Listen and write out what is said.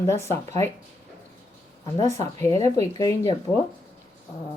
സഭ. അന്ത സഭയിൽ പോയി കഴിഞ്ഞപ്പോൾ.